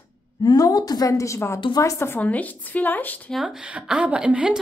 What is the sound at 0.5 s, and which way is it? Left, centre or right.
A woman's voice, left.